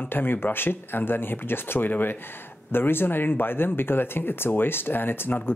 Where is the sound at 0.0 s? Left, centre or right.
Left.